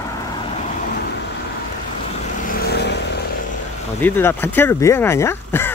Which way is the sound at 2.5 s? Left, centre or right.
Left.